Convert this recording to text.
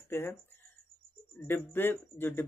हैं। डिब्बे जो।